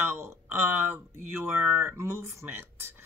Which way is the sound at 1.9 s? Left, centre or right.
Right.